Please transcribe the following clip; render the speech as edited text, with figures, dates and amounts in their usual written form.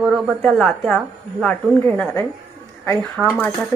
बरोबर त्या लात्या लाटून घेणार आहे. आणि हा माझ्याकडे.